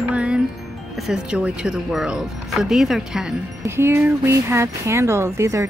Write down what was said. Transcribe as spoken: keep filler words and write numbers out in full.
One. It says joy to the world. So these are ten. Here we have candles. These are